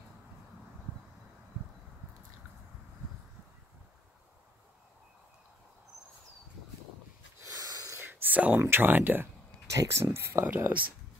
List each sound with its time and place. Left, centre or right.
7.5 s a sound: right
8.0 s a sound: right
8.5 s speech: right
9.7 s speech: right
10.1 s speech: right
10.4 s speech: right